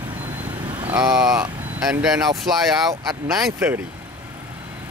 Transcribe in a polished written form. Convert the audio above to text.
And then I'll fly out at 9:30.